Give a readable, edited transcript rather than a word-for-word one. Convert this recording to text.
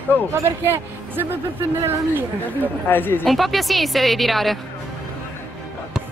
Ma perché sempre per prendere la mira, capito? Sì. Un po' più a sinistra devi tirare.